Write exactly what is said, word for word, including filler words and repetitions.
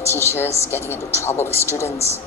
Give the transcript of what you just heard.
Teachers getting into trouble with students.